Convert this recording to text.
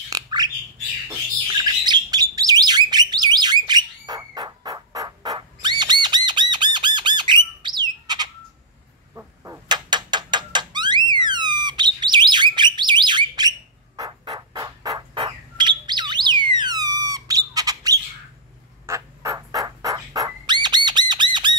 (no speech)